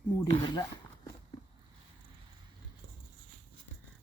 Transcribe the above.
Muudii birraa.